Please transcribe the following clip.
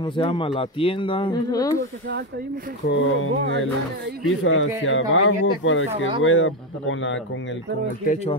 ¿Cómo se llama? La tienda. Con el piso hacia abajo para que pueda con el techo.